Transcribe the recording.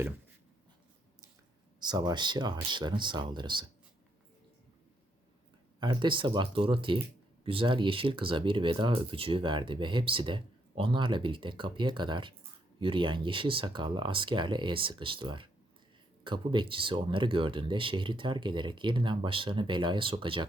Bölüm. Savaşçı Ağaçların Saldırısı. Ertesi sabah Dorothy, güzel yeşil kıza bir veda öpücüğü verdi ve hepsi de onlarla birlikte kapıya kadar yürüyen yeşil sakallı askerle el sıkıştılar. Kapı bekçisi onları gördüğünde şehri terk ederek yeniden başlarını belaya sokacak.